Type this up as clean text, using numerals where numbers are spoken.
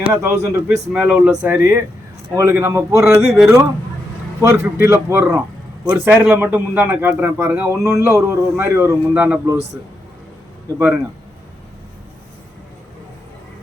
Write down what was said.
1000 rupees மேலே உள்ள saree உங்களுக்கு நம்ம போடுறது வெறும் 450ல் போடுறோம். ஒரு சாரியில் மட்டும் முந்தானை காட்டுறேன் பாருங்கள். ஒன்று ஒன்றில் ஒரு ஒரு மாதிரி வரும் முந்தானை ப்ளவுஸு. இது பாருங்கள்.